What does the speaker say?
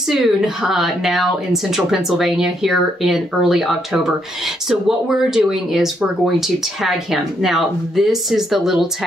Soon now in central Pennsylvania here in early October. So what we're doing is we're going to tag him. Now, this is the little tag.